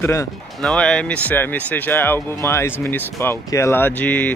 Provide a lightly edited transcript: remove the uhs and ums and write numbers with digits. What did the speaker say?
Não é a MC, a MC já é algo mais municipal, que é lá de